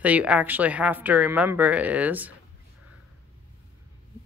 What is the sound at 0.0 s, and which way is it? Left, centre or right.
Speech, centre.